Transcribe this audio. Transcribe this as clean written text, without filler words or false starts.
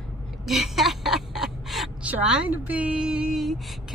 Trying to be.